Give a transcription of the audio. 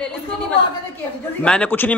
मैंने कुछ नहीं।